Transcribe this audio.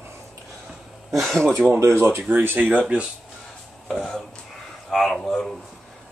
What you want to do is let your grease heat up just, I don't know,